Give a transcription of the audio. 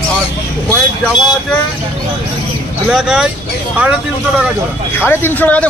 আর white জামা আছে, black eye, 350 টাকা জোড়া। 350 টাকাতে।